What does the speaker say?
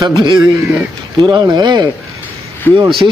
پورا ہے۔ کوئی ہݨ۔